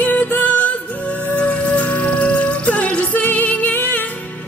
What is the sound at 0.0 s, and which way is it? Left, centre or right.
Music, left.